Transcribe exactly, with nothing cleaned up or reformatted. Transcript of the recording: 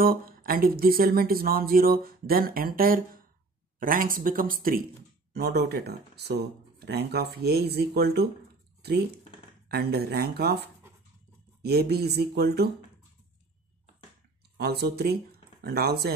And if this element is non-zero, then entire ranks becomes three, no doubt at all. So rank of A is equal to three and rank of A B is equal to also three, and also.